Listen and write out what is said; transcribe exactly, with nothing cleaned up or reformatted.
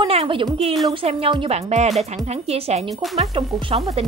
Cô nàng và Dũng Gee luôn xem nhau như bạn bè để thẳng thắn chia sẻ những khúc mắc trong cuộc sống và tình.